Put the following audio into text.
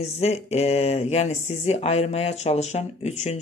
Yani sizi ayırmaya çalışan üçüncü.